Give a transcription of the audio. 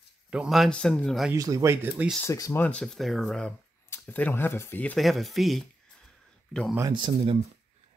Don't mind sending them. I usually wait at least 6 months if they don't have a fee. If they have a fee, you don't mind sending them.